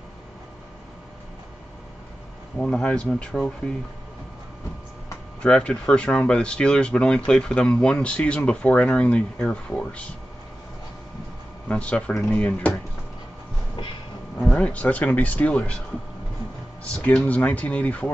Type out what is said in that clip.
Won the Heisman Trophy. Drafted first round by the Steelers, but only played for them one season before entering the Air Force. And then suffered a knee injury. All right, so that's going to be Steelers. Skins 1984.